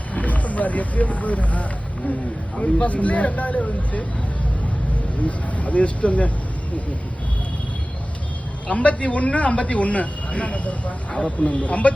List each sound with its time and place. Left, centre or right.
0.1 s a man's voice: left
5.2 s a man's voice: left
8.6 s a man's voice: left